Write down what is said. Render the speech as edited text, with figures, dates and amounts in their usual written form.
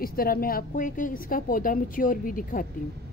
इस तरह मैं आपको एक इसका पौधा मैच्योर भी दिखाती हूँ।